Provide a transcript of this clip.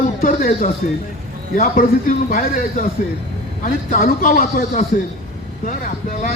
उत्तर द्यायचं असेल, या परिस्थितीतून बाहेर यायचं असेल आणि तालुका वाचवायचा असेल तर आपल्याला.